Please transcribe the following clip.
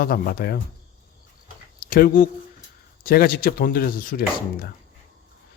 안 받아요. 결국 제가 직접 돈 들여서 수리했습니다.